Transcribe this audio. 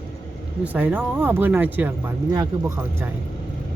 อยู่ไสน้ออำเภอนาเชือกบาดบุญญาคือบ่เข้าใจ